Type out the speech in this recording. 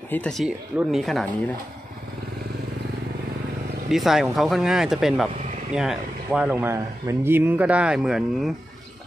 ฮิตาชิรุ่นนี้ขนาดนี้เลย ดีไซน์ของเขาค่อนข้างจะเป็นแบบเนี่ยวาดลงมาเหมือนยิ้มก็ได้เหมือน